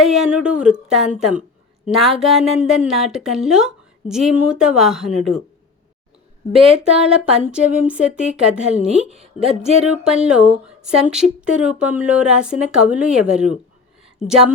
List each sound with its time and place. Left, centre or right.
0.0 s speech: centre
7.1 s speech: centre
8.9 s a woman's voice: right
9.5 s speech: centre